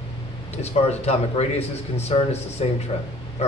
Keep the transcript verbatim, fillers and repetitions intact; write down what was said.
As far as atomic radius is concerned, it's the same trend.